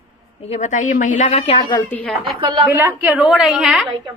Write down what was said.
ये बताइए महिला का क्या गलती है, बिलख के रो रही हैं।